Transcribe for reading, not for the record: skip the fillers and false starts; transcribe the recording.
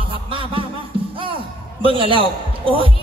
ครับ มา มา มา เออ เบิ่งแล้ว โอ้ย